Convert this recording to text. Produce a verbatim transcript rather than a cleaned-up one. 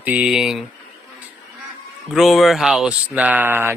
Ating grower house na.